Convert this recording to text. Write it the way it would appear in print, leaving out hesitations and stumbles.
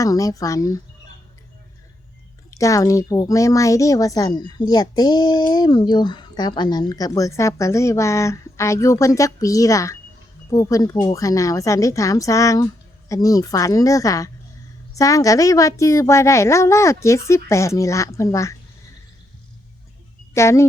งในฝัน เจ้านี่ผูกใหม่ๆเด้ว่าซั่นเลียดเต็มอยู่กับอันนั้นกับเบิกทรัพย์ก็เลยว่า อายุเพิ่นจักปีล่ะ ผู้เพิ่นผูกขนาดว่าซั่นได้ถามสร้าง อันนี้ฝันเด้อค่ะ สร้างก็เลยว่าจื้อบ่ได้เล่าๆ78นี่ละเพิ่นว่า แต่นี่